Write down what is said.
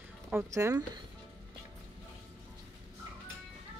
O tym.